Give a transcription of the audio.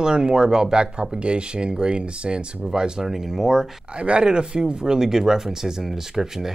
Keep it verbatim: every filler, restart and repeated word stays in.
Learn more about backpropagation, gradient descent, supervised learning, and more. I've added a few really good references in the description that